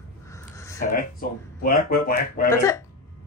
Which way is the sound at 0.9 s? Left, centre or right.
Left.